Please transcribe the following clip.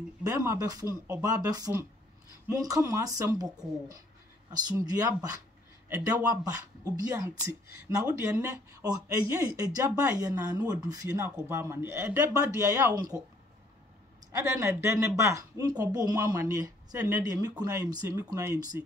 Bɛrima bɛfom, ɔbaa bɛfom. Monka mo asɛm bɔkɔɔ. Asomdwie aba, ɛdɛw aba, obi ante. Na wo deɛ nnɛ, ɛyɛ agya baeɛ na waduru fie na akɔbɔ amanneɛ. Ɛdɛ ba deɛ ɛyɛ a wonkɔ. Adɛn na ɛdɛ ne ba a wonkɔbɔ mu amanneɛ sɛ nnɛ deɛ me kunu ayɛ me sei, me kunu ayɛ me sei.